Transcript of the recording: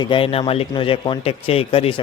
ગાયના માલિકનો જે કોન્ટેક્ટ છે એ કરી શકો.